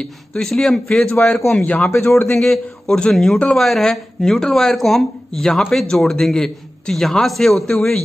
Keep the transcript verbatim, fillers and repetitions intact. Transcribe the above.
तो इसलिए हम फेज वायर को हम यहाँ पे जोड़ देंगे और जो न्यूट्रल वायर है न्यूट्रल वायर को हम यहाँ पे जोड़ देंगे। तो यहाँ से होते हुए।